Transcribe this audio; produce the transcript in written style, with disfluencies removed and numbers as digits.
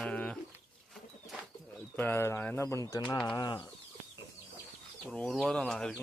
இப்போ நான் என்ன பண்ணிட்டேன்னா, ஒரு வாரம் நான்.